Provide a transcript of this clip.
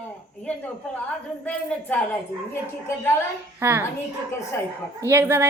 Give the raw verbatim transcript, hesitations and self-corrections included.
येतो पण अजून दळणच चालायचे, एकीकडे दळण हा. आणि एकीकडे स्वयंपाक. एक जण.